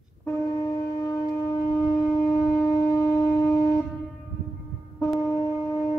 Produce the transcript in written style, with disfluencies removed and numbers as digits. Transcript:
(no speech)